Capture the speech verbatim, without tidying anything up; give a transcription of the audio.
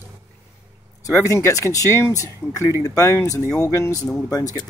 So everything gets consumed, including the bones and the organs, and all the bones get